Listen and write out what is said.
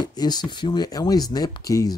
Esse filme é uma snap case.